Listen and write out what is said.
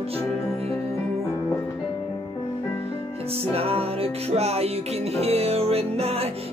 It's not a cry you can hear at night.